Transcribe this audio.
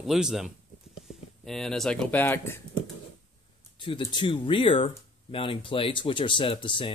Lose them. And as I go back to the two rear mounting plates, which are set up the same.